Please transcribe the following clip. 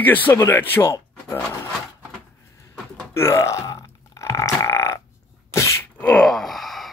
Get some of that chump.